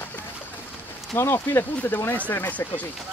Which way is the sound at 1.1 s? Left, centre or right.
Left.